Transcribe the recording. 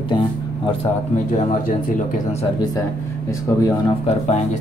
हैं और साथ में जो emergency location service है इसको भी ऑन ऑफ कर पाएंगे।